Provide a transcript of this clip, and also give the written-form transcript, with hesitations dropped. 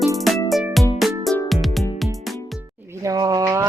พี่น้อ